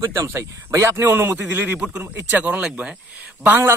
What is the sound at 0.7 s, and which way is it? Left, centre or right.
Speech, right.